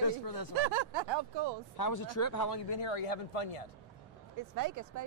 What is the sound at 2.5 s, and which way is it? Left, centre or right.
Speech, left.